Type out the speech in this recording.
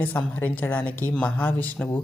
సంహరించడానికి మహావిష్ణువు.